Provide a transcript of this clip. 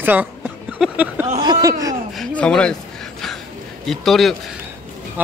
さん。侍一刀流。